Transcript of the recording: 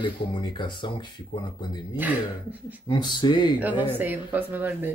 Telecomunicação que ficou na pandemia? Não sei, né? Eu não sei, não faço a menor ideia.